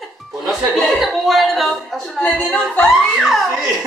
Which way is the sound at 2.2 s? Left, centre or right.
Centre.